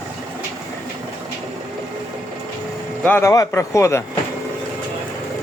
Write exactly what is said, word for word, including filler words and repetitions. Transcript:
Да, давай, прохода.